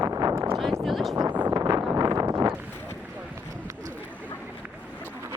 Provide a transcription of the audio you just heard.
А сделаешь фотку?